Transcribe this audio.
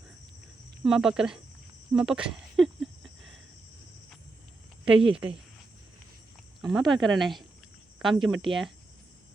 அம்மா பார்க்குறேன், அம்மா பார்க்குறேன். கையே கை, அம்மா பார்க்குறேனே, காமிக்க மாட்டியா?